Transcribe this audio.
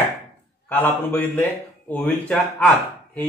काल आपण बघितलंय, ओव्ह्यूलच्या आत हे.